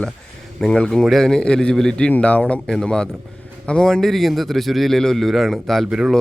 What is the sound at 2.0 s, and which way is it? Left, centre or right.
Speech, left.